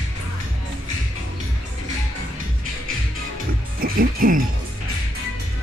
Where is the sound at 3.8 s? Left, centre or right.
Right.